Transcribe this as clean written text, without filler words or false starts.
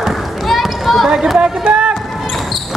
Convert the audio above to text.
Get back, get back, get back!